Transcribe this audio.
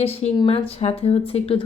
শিং মাছ, সাথে হচ্ছে একটু।